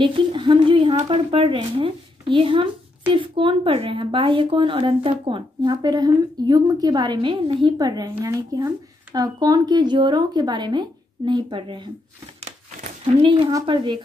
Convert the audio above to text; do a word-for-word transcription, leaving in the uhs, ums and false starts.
लेकिन हम जो यहाँ पर पढ़ रहे हैं ये हम सिर्फ कोण पढ़ रहे हैं, बाह्य कोण और अंतः कोण। यहाँ पर हम युग्म के बारे में नहीं पढ़ रहे हैं, यानी कि हम कोण के जोड़ों के बारे में नहीं पढ़ रहे हैं। हमने यहाँ पर देखा।